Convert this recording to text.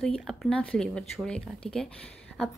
तो ये अपना फ्लेवर छोड़ेगा, ठीक है।